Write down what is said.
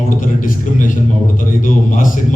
ಮಾಡ್ಬಿಡ್ತಾರೆ, ಡಿಸ್ಕ್ರಿಮಿನೇಷನ್ ಮಾಡ್ಬಿಡ್ತಾರೆ. ಇದು ಮಾಸ್ ಸಿನಿಮಾ.